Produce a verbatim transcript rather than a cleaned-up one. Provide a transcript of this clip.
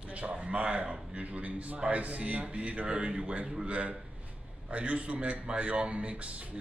Which are mild, usually spicy, Mild, yeah, not bitter, you went through that. I used to make my own mix.